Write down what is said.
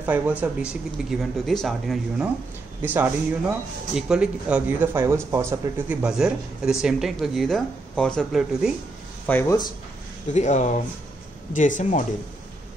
5 volts of DC will be given to this Arduino Uno. This Arduino Uno equally give the 5 volts power supply to the buzzer. At the same time, it will give the power supply to the 5 volts to the GSM module.